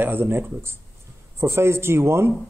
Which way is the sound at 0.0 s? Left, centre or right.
Right.